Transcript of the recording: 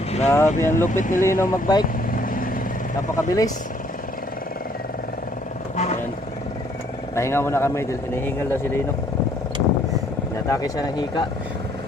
Grabe ang lupit ni Lino magbike. Napakabilis. Ayan. Pahinga muna kami dahil hinihingal daw si Lino. Inatake siya ng hika.